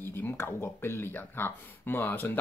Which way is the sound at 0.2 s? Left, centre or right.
Left.